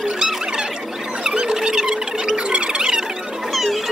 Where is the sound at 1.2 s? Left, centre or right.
Right.